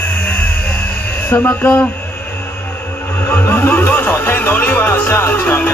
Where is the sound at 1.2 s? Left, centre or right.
Left.